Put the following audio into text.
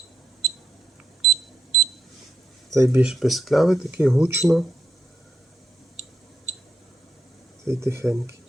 Цей більш писклявий, такий гучно. Цей тихенький.